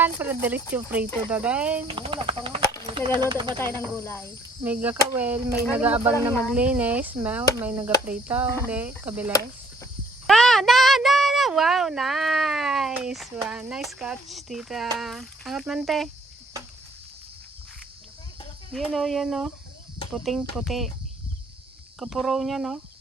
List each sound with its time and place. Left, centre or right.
0.0 s speech: centre
1.9 s speech: centre
3.8 s speech: centre
4.6 s speech: centre
18.7 s speech: centre
21.9 s speech: centre